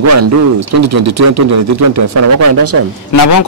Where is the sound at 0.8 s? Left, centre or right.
Right.